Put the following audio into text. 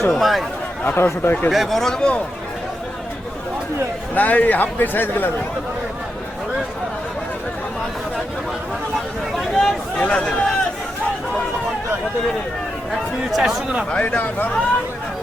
ভাই। 1800 টাকা কেজি। বড় দেবো না, এই half KG size গুলা দেবো? এলা দেবো। ভাই, এটা 1800।